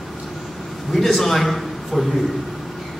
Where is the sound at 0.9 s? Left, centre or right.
Centre.